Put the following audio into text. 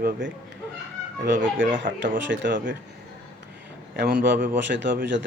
এভাবে করে হাতটা বসাইতে হবে, এমনভাবে বসাইতে হবে যাতে।